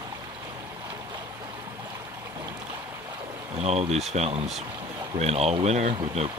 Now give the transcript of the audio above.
And all of these fountains ran all winter with no